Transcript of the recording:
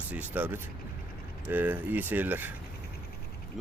İstavrit. İyi seyirler.